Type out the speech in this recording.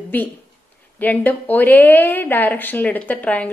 B രണ്ടും ഒരേ ഡയറക്ഷനിൽ എടുത്ത ട്രയാങ്കിൾ.